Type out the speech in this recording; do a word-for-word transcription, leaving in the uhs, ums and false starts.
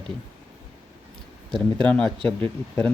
तर मित्रांनो, आजची अपडेट इथपर्यंत.